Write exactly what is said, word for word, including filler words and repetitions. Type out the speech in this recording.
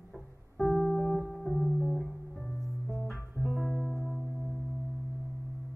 (no speech)